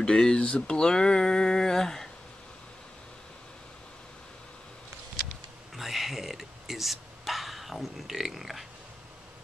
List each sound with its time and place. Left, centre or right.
0.0 s speech: centre
5.8 s speech: centre